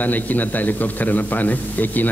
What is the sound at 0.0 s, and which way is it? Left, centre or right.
Speech, left.